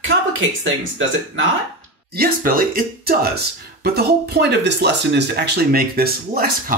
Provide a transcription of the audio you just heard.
Complicates things, does it not? Yes, Billy, it does. But the whole point of this lesson is to actually make this less